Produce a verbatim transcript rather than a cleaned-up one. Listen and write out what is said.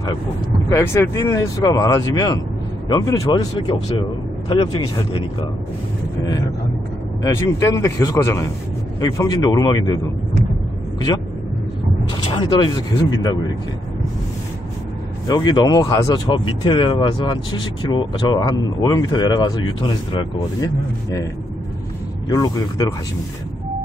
밟고. 그러니까 엑셀 뛰는 횟수가 많아지면 연비는 좋아질 수밖에 없어요. 탄력적이 잘 되니까. 예. 가니까. 예, 지금 떼는데 계속 가잖아요. 여기 평지인데 오르막인데도. 그죠? 천천히 떨어지면서 계속 민다고요, 이렇게. 여기 넘어가서 저 밑에 내려가서 한 칠십 킬로미터, 저 한 오백 미터 내려가서 유턴해서 들어갈 거거든요. 음. 예. 여기로 그대로 가시면 돼요.